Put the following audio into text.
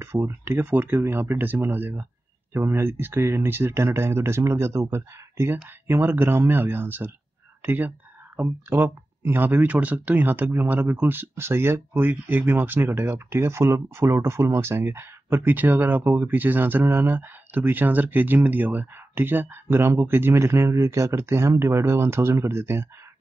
4, ठीक है, 4 के यहाँ पे डेसिमल आ जाएगा। जब हम इसके नीचे से 10 हटाएंगे तो डेसिमल लग जाता है ऊपर, ठीक है। ये हमारा ग्राम में आ गया आंसर, ठीक है। अब आप यहाँ पे भी छोड़ सकते हो, यहाँ तक भी हमारा बिल्कुल सही है, कोई एक भी मार्क्स नहीं कटेगा, ठीक है। Full out of full marks आएंगे। पर पीछे अगर आपको पीछे से आंसर मिलाना है तो पीछे आंसर केजी में दिया हुआ है, ठीक है। ग्राम को केजी में लिखने के लिए क्या करते हैं हम, डिवाइड बाय 1000 कर देते हैं।